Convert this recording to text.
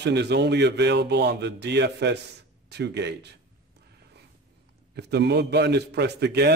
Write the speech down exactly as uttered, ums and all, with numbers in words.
Is only available on the D F S two gauge. If the mode button is pressed again,